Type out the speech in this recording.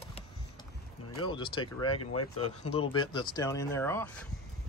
There we go. We'll just take a rag and wipe the little bit that's down in there off.